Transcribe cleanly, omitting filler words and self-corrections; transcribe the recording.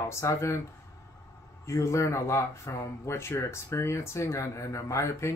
L7. You learn a lot from what you're experiencing, and in my opinion,